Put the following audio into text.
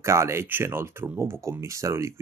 Locale e c'è inoltre un nuovo commissario di